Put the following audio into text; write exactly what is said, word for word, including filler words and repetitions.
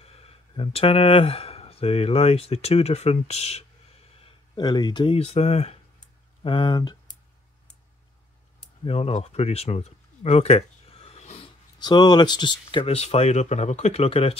Antenna, the light, the two different L E Ds there, and the on off, pretty smooth. Okay, so let's just get this fired up and have a quick look at it.